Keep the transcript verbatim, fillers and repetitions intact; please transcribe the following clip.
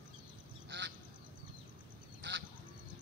(no speech)